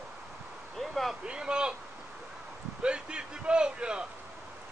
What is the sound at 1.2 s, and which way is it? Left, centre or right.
Speech, centre.